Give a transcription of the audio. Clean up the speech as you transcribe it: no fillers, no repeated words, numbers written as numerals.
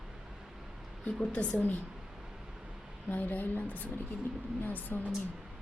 কি করতেছে উনি? লা ইলাহা ইল্লা আনতা সুবহানাকা ইন্নী কুনতু মিনাজ জালিমিন।